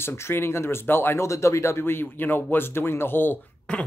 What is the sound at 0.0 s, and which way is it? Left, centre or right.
Speech, left.